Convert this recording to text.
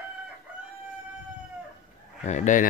Đây là.